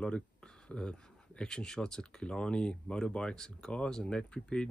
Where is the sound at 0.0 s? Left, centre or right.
Left.